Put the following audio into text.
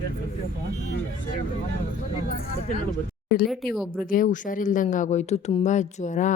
Relative ಒಬ್ರಿಗೆ ಹುಷಾರಿಲ್ದಂಗೆ ಆಗೋಯ್ತು, ತುಂಬ ಜ್ವರ.